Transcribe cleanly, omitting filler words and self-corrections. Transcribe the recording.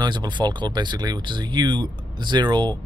Recognizable fault code basically, which is a U0.